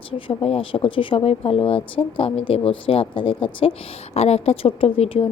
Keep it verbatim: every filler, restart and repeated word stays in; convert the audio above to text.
সবাই? আশা করছি সবাই ভালো আছেন। তো আমি দেবশ্রী আপনাদের কাছে আর একটা ছোট্ট ভিডিও।